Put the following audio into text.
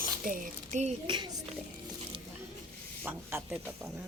Aesthetic. Aesthetic, diba? Pangkate to pa na.